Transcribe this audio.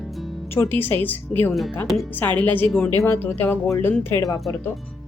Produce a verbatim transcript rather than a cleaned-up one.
छोटी साईज घेऊ नका. साडीला जे गोंडे वाहतो तेव्हा गोल्डन थ्रेड वापरतो.